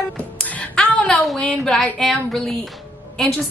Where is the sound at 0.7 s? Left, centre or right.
Centre.